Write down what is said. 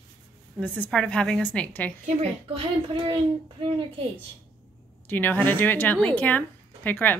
This is part of having a snake, Tay. Cambria, go ahead and put her in her cage. Do you know how to do it gently, Cam? Pick her up.